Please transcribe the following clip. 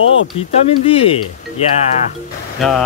오, 비타민 D. 야. 자.